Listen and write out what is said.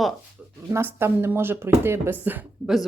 В нас там не може пройти без.